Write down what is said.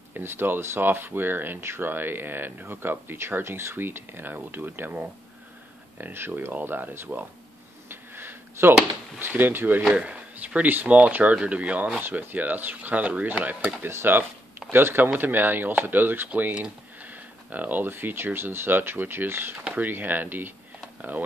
Install the software and try and hook up the charging suite, and I will do a demo and show you all that as well. So let's get into it here. It's a pretty small charger, to be honest with you. That's kind of the reason I picked this up. It does come with a manual, so it does explain all the features and such, which is pretty handy.